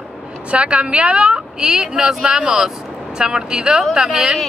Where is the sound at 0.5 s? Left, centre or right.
Right.